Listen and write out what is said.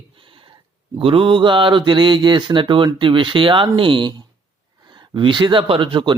గురువుగారు తెలియజేసినటువంటి విషయాన్ని విశదపరుచుకొని.